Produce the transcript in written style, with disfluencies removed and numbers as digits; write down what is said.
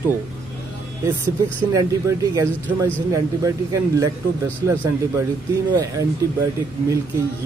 तो ये cefixime antibiotic, azithromycin antibiotic and lactobacillus antibiotic, तीनों एंटीबायोटिक मिलके।